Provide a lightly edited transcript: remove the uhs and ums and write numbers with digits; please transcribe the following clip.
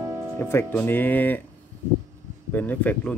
เอฟเฟกต์ตัวนี้ เป็นเอฟเฟกต์รุ่น